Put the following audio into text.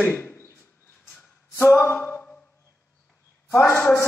So first question.